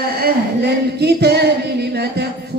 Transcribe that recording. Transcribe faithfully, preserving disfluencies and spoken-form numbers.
أهل الكتاب لم تكفرون.